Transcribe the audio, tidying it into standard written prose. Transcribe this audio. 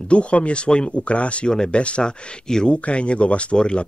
Duhom je svojim ukrasio nebesa i ruka je njegova stvorila.